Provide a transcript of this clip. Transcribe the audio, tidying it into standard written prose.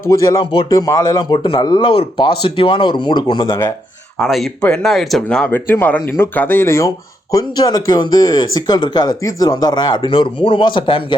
பூஜையெல்லாம் போட்டு மாலையெல்லாம் போட்டு நல்ல ஒரு பாசிட்டிவான ஒரு மூடு கொண்டு வந்தாங்க. ஆனால் இப்போ என்ன ஆயிடுச்சு அப்படின்னா, வெற்றிமாறன் இன்னும் கதையிலையும் கொஞ்சம் எனக்கு வந்து சிக்கல் இருக்குது, அதை தீர்த்துட்டு வந்துடுறேன் அப்படின்னு ஒரு 3 மாதம் டைம்.